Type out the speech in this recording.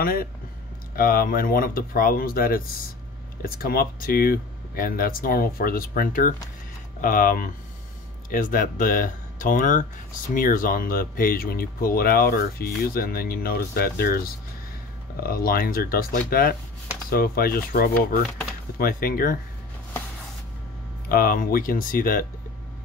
On it, and one of the problems that it's come up to, and that's normal for this printer, is that the toner smears on the page when you pull it out or if you use it, and then you notice that there's lines or dust like that. So if I just rub over with my finger, we can see that.